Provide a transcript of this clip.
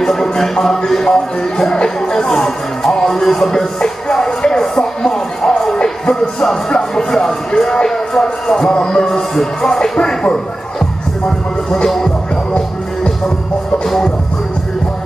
B-R-A-K-S. Always the best. ASAP man. Village flag the flag. Lot of mercy. People. See my name a little louder. I love the name, I rip up the powder. 3, 3.